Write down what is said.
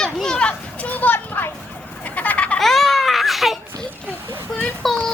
นี่ ชูบอลใหม่ เอ้ย ฟื้นฟู